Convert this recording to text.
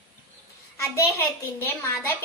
അദ്ദേഹത്തിന്റെ മാതാപിതാക്കൾ.